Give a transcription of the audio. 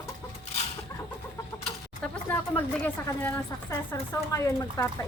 Tapos na ako magbigay sa kanila ng successor. So ngayon magpapa